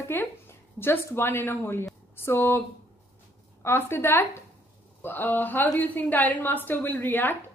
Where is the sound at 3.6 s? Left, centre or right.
Left.